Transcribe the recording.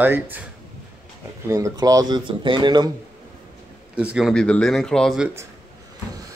Light. I cleaned the closets and painted them. This is gonna be the linen closet.